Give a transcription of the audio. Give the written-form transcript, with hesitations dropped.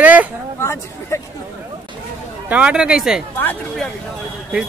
5 रुपया किलो। टमाटर कैसे? 5 रुपया किलो। फिर।